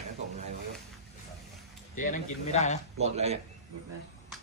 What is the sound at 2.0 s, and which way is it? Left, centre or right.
Speech, left.